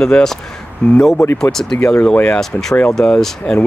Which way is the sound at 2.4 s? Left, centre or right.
Centre.